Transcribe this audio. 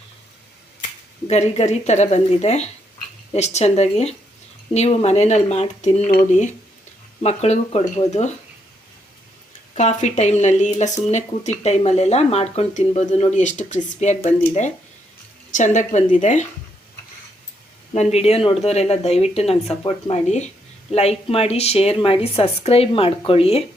ಗರಿ ಗರಿ ಥರ ಬಂದಿದೆ, ಎಷ್ಟು ಚೆಂದಾಗಿ. ನೀವು ಮನೆಯಲ್ಲಿ ಮಾಡಿ ತಿಂದು ನೋಡಿ, ಮಕ್ಕಳಿಗೂ ಕೊಡ್ಬೋದು. ಕಾಫಿ ಟೈಮ್ನಲ್ಲಿ ಇಲ್ಲ ಸುಮ್ಮನೆ ಕೂತಿದ್ದ ಟೈಮಲ್ಲೆಲ್ಲ ಮಾಡ್ಕೊಂಡು ತಿನ್ಬೋದು. ನೋಡಿ ಎಷ್ಟು ಕ್ರಿಸ್ಪಿಯಾಗಿ ಬಂದಿದೆ, ಚೆಂದಾಗಿ ಬಂದಿದೆ. ನನ್ನ ವಿಡಿಯೋ ನೋಡಿದವರೆಲ್ಲ ದಯವಿಟ್ಟು ನಂಗೆ ಸಪೋರ್ಟ್ ಮಾಡಿ, ಲೈಕ್ ಮಾಡಿ, ಶೇರ್ ಮಾಡಿ, ಸಬ್ಸ್ಕ್ರೈಬ್ ಮಾಡ್ಕೊಳ್ಳಿ.